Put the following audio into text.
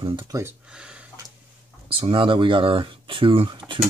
Put into place. So now that we got our two